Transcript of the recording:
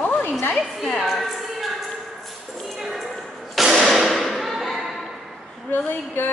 Holy niceness. Really good.